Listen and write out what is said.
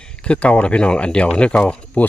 คือเก่าล่ะพี่น้อง อันเดียวคือเก่า ปู่